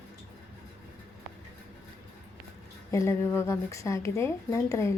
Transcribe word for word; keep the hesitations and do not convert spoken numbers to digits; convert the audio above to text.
ಎಲ್ಲವೂ ಇವಾಗ ಮಿಕ್ಸ್ ಆಗಿದೆ. ನಂತರ.